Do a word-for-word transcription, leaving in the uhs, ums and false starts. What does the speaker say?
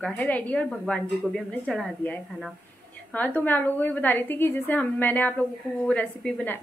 है रेडी और भगवान जी को भी हमने चढ़ा दिया है खाना। हाँ, तो मैं आप लोगों को ये बता रही थी कि जैसे हम मैंने आप लोगों को वो रेसिपी बना।